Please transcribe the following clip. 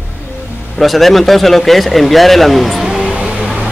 Procedemos entonces a lo que es enviar el anuncio.